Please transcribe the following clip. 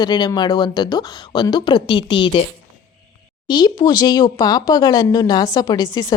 ಮಾಡುವಂಥದ್ದು ಒಂದು ಪ್ರತೀತಿ ಇದೆ. ಈ ಪೂಜೆಯು ಪಾಪಗಳನ್ನು ನಾಶಪಡಿಸಿ.